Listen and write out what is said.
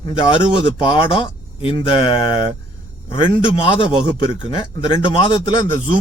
இந்த 60 பாடம் இந்த 2 மாத வகுப்பு இருக்குங்க. இந்த 2 மாதத்துல இந்த ஜூம்.